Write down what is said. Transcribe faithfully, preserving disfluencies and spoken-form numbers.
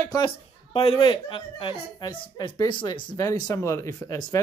Class. By the way, uh, it's, it's, it's basically, it's very similar. If it's very